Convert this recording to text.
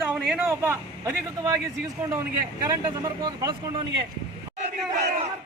ಅವನೇನೋ ಒಬ್ಬ ಅಧಿಕೃತವಾಗಿ ಸಿಗಿಸ್ಕೊಂಡವನಿಗೆ, ಕರೆಂಟ್ ಸಮರ್ಪಕವಾಗಿ ಬಳಸ್ಕೊಂಡವನಿಗೆ.